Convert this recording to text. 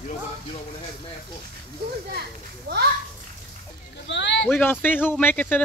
You don't want to have the mask on. We gonna see who make it to the